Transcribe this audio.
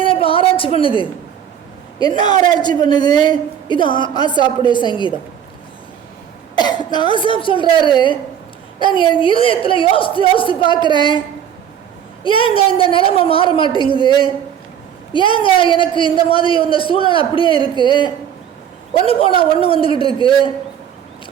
இப்போ ஆராய்ச்சி பண்ணுது. என்ன ஆராய்ச்சி பண்ணுது? இது ஆசாப்புடைய சங்கீதம். ஆசாப் சொல்கிறாரு, நான் என் இருதயத்தில் யோசித்து யோசித்து பார்க்குறேன், ஏங்க இந்த நிலைமை மாற மாட்டேங்குது? ஏங்க எனக்கு இந்த மாதிரி இந்த சூழ்நிலை அப்படியே இருக்குது? ஒன்று போனால் ஒன்று வந்துக்கிட்டு இருக்கு.